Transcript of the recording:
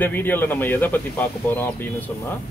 இந்த வீடியோவில் நம்ம எதை பற்றி பார்க்க போகிறோம் அப்படின்னு சொன்னால்,